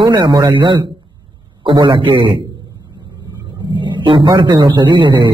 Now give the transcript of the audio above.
Una moralidad como la que imparten los ediles de